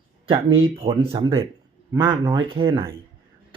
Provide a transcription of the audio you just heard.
จะมีผลสำเร็จมากน้อยแค่ไหน